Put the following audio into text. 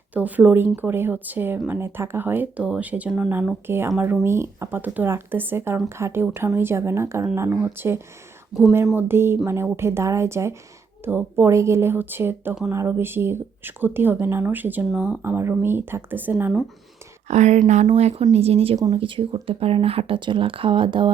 তো ফ্লোরিং করে হচ্ছে মানে থাকা হয়। তো সেজন্য নানুকে আমার রুমেই আপাতত রাখতেছে, কারণ খাটে উঠানোই যাবে না, কারণ নানু হচ্ছে ঘুমের মধ্যেই মানে উঠে দাঁড়ায় যায়। তো পরে গেলে হচ্ছে তখন আরও বেশি ক্ষতি হবে নানু, সেজন্য আমার রুমেই থাকতেছে নানু। আর নানু এখন নিজে নিজে কোনো কিছুই করতে পারে না, হাঁটা চলা, খাওয়া দাওয়া।